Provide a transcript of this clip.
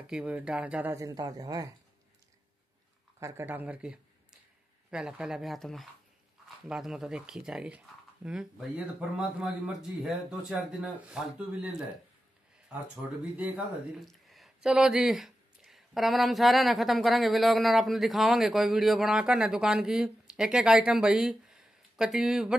की ज्यादा चिंता जो है घर के डांगर की, पहला पहला ब्याह तो मैं, बाद में तो देखी जाएगी। भाई ये तो परमात्मा की मर्जी है, दो चार दिन फालतू भी ले ले और छोड़ भी दे एक आधा दिन। चलो जी, राम राम सारा ना, खत्म करांगे व्लॉग ना, आपने दिखावांगे कोई वीडियो बना कर ना दुकान की एक एक आइटम भाई कति।